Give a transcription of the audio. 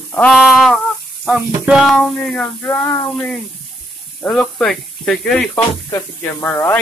Ah! I'm drowning, I'm drowning! It looks like the Gray Hulk doesn't get murder. I